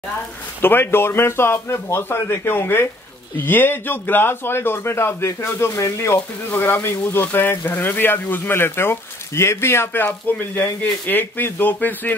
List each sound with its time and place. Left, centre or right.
0.6 s a man's voice: left